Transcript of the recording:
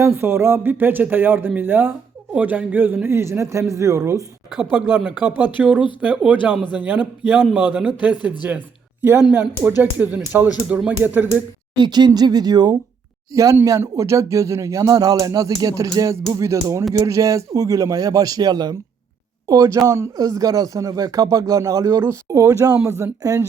Sonra bir peçete yardımıyla ocağın gözünü iyicene temizliyoruz. Kapaklarını kapatıyoruz ve ocağımızın yanıp yanmadığını test edeceğiz. Yanmayan ocak gözünü çalışır duruma getirdik. İkinci video, yanmayan ocak gözünü yanar hale nasıl getireceğiz? Bu videoda onu göreceğiz. Uygulamaya başlayalım. Ocağın ızgarasını ve kapaklarını alıyoruz. Ocağımızın